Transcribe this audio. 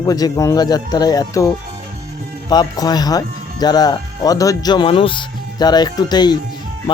যে গঙ্গা যাত্রায় এত পাপ ক্ষয় হয়, যারা অধৈর্য মানুষ, যারা একটুতেই।